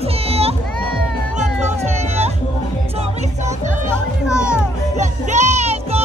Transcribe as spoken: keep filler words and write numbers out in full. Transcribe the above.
Here. Look who's here. Teresa. Yes, go.